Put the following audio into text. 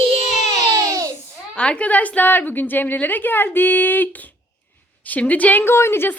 Arkadaşlar, bugün Cemre'lere geldik. Şimdi Cenga oynayacağız.